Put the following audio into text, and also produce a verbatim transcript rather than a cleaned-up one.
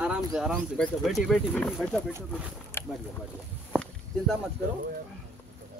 आराम से आराम से बैठो, बैठिए बैठिए बैठिए बैठो बैठो बैठ जाओ बैठ जाओ, चिंता मत करो।